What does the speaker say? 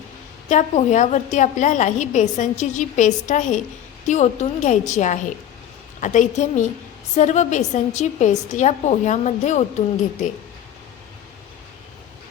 त्या पोह्यावरती आपल्याला ही बेसनची जी पेस्ट आहे ती ओतून घ्यायची आहे. आता इथे मी सर्व बेसनची पेस्ट या पोह्यामध्ये ओतून घेते.